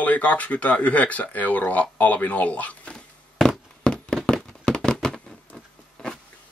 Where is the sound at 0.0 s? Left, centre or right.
Left.